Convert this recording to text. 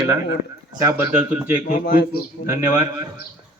त्याबद्दल तुमचे खूप खूप धन्यवाद.